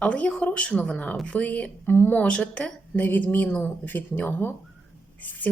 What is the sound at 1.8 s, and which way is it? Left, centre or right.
Speech, left.